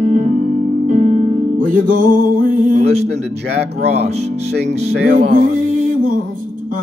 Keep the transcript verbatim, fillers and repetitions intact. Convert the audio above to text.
Where you going? We're listening to Jack Ross sing Sail On.